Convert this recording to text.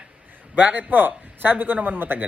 Bakit po? Sabi ko naman matagal.